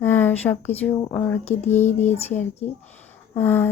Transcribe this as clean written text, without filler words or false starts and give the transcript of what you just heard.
সব কিছু আর কি দিয়েই দিয়েছি আর কি।